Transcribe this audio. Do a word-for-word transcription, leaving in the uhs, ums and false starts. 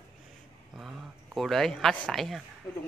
Đó, cô đế hết sảy ha.